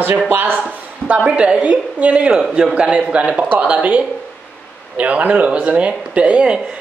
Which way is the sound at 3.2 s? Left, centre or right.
Centre.